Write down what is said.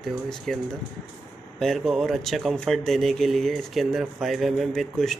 हो इसके अंदर पैर को और अच्छा कंफर्ट देने के लिए इसके अंदर 5 mm विद कुशन।